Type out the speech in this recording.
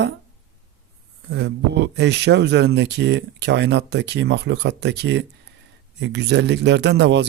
Bu eşya üzerindeki, kainattaki, mahlukattaki güzelliklerden de.